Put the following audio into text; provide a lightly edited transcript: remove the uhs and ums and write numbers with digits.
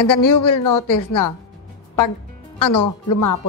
And then you will notice na pag ano, lumapot.